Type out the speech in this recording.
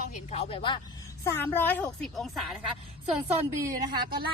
มองเห็นเขาแบบว่า 360 องศานะคะ ส่วนโซน B นะคะก็